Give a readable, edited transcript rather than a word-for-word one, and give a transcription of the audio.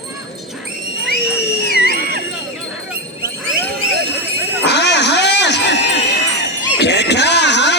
ఆహా! కేక, ఆహా!